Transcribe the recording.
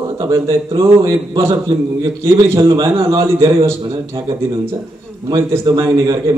तपाईँले त यत्रो एक वर्ष फिल्म यो केही पनि खेल्नु भएन, ल अलि धेरै होस् भनेर ठ्याक्क दिनुहुन्छ। मैले त्यस्तो माग्ने गरेकै।